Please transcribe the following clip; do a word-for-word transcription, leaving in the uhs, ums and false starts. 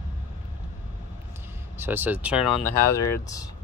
So it says turn on the hazards.